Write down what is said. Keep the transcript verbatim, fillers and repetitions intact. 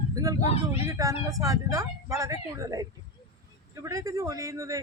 നിങ്ങൾക്കൊരു ജോലി കിട്ടാനുള്ള സാധ്യത വളരെ കൂടുതലായിരിക്കും. ഇവിടെയൊക്കെ ജോലി ചെയ്യുന്നത്.